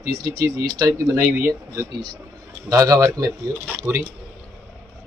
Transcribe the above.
तीसरी चीज़ इस टाइप की बनाई हुई है जो कि धागा वर्क में पूरी।